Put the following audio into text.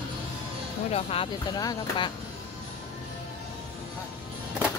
Mua đồ hộp cho tụi nó các bạn.